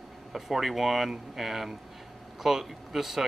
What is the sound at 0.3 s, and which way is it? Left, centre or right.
Speech, centre.